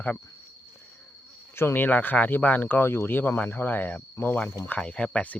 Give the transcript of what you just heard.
ครับ ช่วงนี้ราคาที่บ้านก็อยู่ที่ประมาณเท่าไหร่ครับเมื่อวานผมขายแค่80